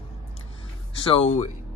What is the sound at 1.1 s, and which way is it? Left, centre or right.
Speech, centre.